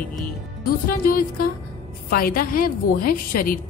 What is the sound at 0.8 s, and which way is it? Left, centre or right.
A woman's voice, left.